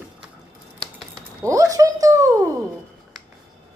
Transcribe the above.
ও Santu.